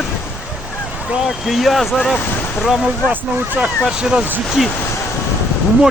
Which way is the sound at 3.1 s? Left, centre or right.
Right.